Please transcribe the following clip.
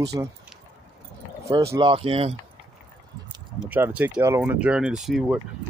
First lock in. I'm gonna try to take y'all on a journey to see what